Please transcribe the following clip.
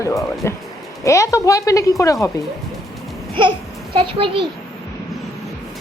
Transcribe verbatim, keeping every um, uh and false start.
বাবালে, এত ভয় পেলে কি করে হবে? That's.